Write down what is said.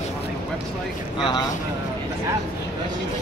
On the website. The app.